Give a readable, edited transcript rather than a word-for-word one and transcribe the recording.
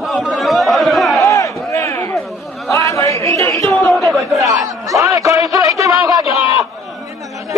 おい、これ、いても驚け、こいつら。おい、こいつらいてまうか、今日。